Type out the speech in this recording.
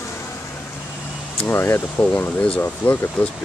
Oh, I had to pull one of these off. Look at this